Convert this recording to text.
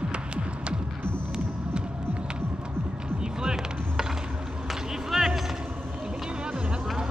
E-flick. E-flicks.